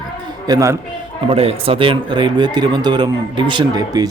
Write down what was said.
എന്നാൽ നമ്മുടെ southern railway Thiruvananthapuram ഡിവിഷന്റെ പേജ്.